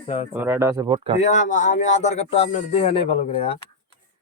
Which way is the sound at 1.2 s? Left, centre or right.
Left.